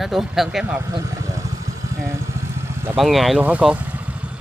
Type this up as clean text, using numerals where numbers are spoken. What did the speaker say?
Nó tuôn lên cái một luôn. À. Là ban ngày luôn hả cô?